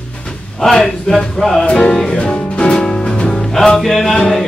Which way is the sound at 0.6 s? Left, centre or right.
Centre.